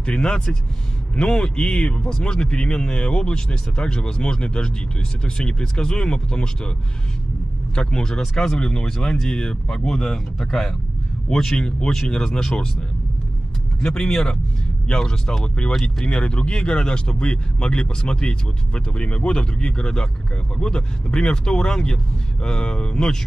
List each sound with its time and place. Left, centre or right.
0.0 s speech: left
2.0 s speech: centre
2.2 s speech: left
7.7 s speech: centre
13.7 s speech: centre